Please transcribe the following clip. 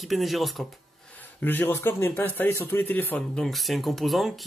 Équiper d'un gyroscope. Le gyroscope n'est pas installé sur tous les téléphones, donc c'est un composant qui